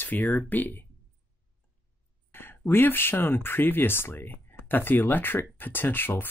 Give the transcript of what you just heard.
Sphere B. We have shown previously that the electric potential